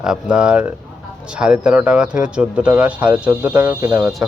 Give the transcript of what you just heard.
আপনার 13.5 টাকা থেকে 14 টাকা, 14.5 টাকা কেনা বেচা।